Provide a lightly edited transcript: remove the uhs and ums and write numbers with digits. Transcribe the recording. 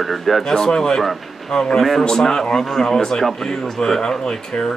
That's why, like, when I first saw the armor, I was like, ew, but I don't really care.